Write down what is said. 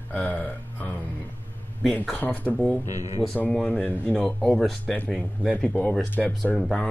Being comfortable with someone and, you know, overstepping, letting people overstep certain